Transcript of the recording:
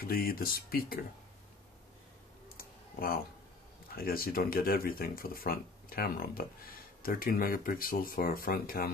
The speaker. Wow, I guess you don't get everything for the front camera, but 13 megapixels for a front camera.